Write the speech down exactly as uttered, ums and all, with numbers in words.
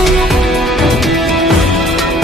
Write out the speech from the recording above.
(no speech)